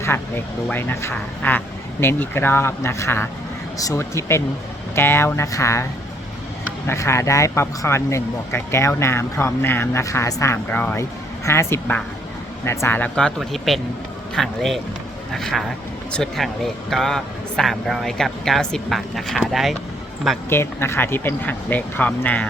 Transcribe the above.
ถังเหล็กด้วยนะคะอ่ะเน้นอีกรอบนะคะ ชุดที่เป็นแก้วนะคะ ได้ป๊อปคอร์น1บวกกับแก้วน้ำพร้อมน้ำนะคะ 350 บาทนะจ๊ะแล้วก็ตัวที่เป็นถังเหล็กนะคะ ชุดถังเหล็กก็ 300 กับ 90 บาทนะคะ ได้ bucket นะคะที่เป็นถังเหล็กพร้อมน้